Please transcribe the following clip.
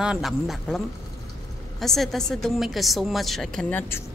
Nó đậm đặc lắm. I said, don't make it so much. I cannot.